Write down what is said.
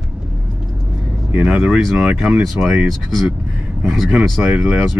You know, the reason I come this way is because I was going to say it allows me